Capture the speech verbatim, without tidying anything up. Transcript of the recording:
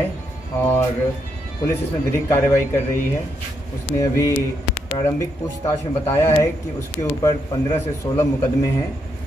और पुलिस इसमें विधिक कार्रवाई कर रही है। उसने अभी प्रारंभिक पूछताछ में बताया है कि उसके ऊपर पंद्रह से सोलह मुकदमे हैं।